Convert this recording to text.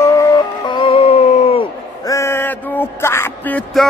É do capitão!